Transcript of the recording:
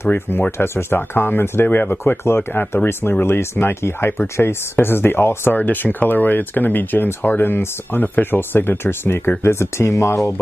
3 from WearTesters.com, and today we have a quick look at the recently released Nike Hyperchase. This is the All-Star Edition colorway. It's going to be James Harden's unofficial signature sneaker. It is a team model,